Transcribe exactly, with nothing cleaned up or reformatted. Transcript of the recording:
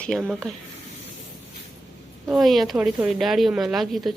આમાં કાંઈ. તો અહીંયા થોડી થોડી ડાળીઓમાં લાગી તો.